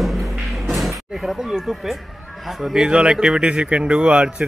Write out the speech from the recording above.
देख रहा था यूट्यूब पे। So these all activities you can do, archery.